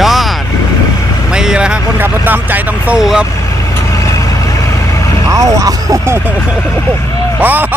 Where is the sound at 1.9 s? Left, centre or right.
Right.